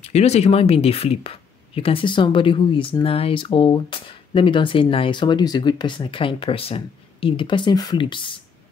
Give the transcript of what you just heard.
You know, say human being, they flip. You can see somebody who is nice, or let me don't say nice, somebody who's a good person, a kind person. If the person flips,